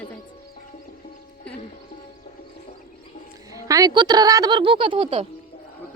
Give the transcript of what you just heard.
आणि कुत्र रातभर भुकत होत.